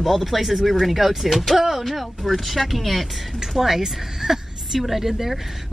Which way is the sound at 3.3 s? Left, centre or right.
Centre.